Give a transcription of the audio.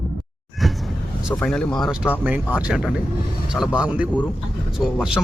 So finally Maharashtra main arch అంటండి. చాలా బాగుంది ఊరు. సో వర్షం.